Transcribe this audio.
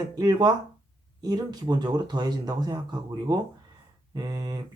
1과 1은 기본적으로 더해진다고 생각하고, 그리고